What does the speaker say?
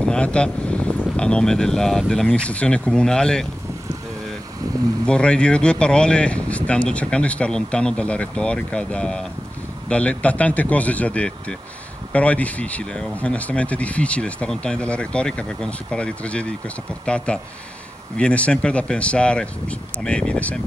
Giornata a nome dell'amministrazione comunale. Vorrei dire due parole cercando di stare lontano dalla retorica, da tante cose già dette, però è difficile, onestamente difficile stare lontani dalla retorica, perché quando si parla di tragedie di questa portata viene sempre da pensare, a me viene sempre